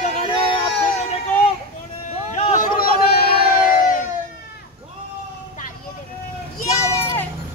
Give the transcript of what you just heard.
आप देखो।